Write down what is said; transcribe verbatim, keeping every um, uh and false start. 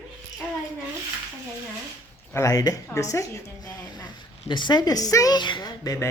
อะไรนะ อะไรนะ อะไรเด้ดูซิ สีแดงๆนะ เดี๋ยวซิเดี๋ยวซิเบเบ.